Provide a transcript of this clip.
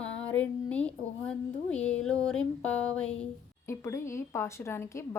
మారెన్నే ఉహందు ఏలోరెంపావై. ఇప్పుడు ఈ పాశురానికి.